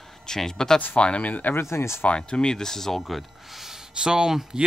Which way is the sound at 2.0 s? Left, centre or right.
Left.